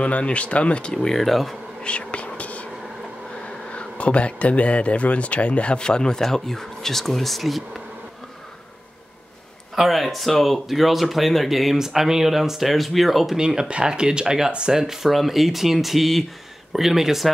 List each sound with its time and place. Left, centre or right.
0.0 s speech: left
0.9 s speech: centre
1.8 s whispering: left
3.3 s speech: left; by 7.8 s centre
9.8 s speech: centre
13.4 s speech: centre